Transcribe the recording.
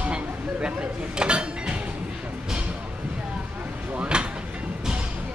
10 repetitions. 1.